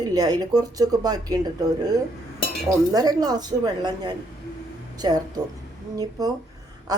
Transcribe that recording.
ഇല്ല, അതിൽ കുറച്ചൊക്കെ ബാക്കിയുണ്ട് കേട്ടോ. ഒരു 1.5 ഗ്ലാസ് വെള്ളം ഞാൻ ചേർത്തു. ഇനിയിപ്പോൾ.